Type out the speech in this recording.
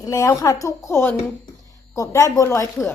แล้วค่ะทุกคน กบได้บัวลอยเผือก